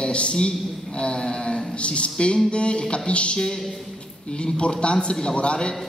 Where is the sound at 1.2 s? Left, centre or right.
Left.